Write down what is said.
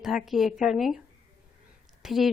থাকি এখানে। 3।